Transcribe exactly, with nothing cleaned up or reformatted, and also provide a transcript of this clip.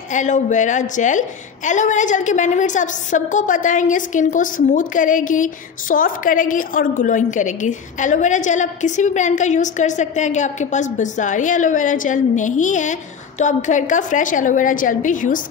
Aloe vera gel. Aloe vera gel के benefits आप सबको पता है, ये स्किन को स्मूथ करेगी, सॉफ्ट करेगी और ग्लोइंग करेगी। Aloe vera gel आप किसी भी ब्रांड का यूज़ कर सकते हैं। अगर आपके पास बाज़ारी aloe vera gel नहीं है तो आप घर का fresh aloe vera gel भी यूज़।